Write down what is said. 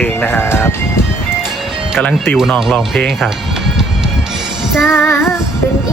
งนะครับ กำลังติวน้องร้องเพลงครับ จากเป็น